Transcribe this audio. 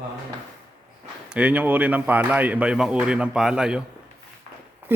Ayun yung uri ng palay. Iba-ibang uri ng palay, oh.